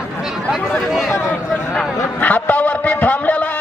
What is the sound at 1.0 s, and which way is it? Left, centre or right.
Speech, left.